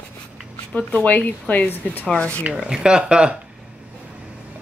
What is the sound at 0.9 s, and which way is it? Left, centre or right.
Speech, left.